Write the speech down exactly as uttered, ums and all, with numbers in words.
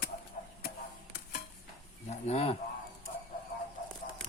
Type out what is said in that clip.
Wala na.